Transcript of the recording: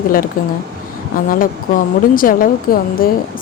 இதில் இருக்குங்க. அதனால் முடிஞ்ச அளவுக்கு வந்து.